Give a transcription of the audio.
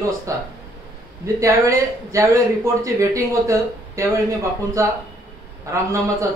असता. मी त्यावेळी ज्यावेळी रिपोर्टची वेटिंग होतं त्यावेळी मी बापूंचा रामनामाचा.